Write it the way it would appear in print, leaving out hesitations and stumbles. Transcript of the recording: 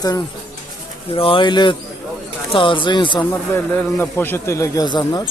Bir aile tarzı insanlar belli, elinde poşetiyle gezenler.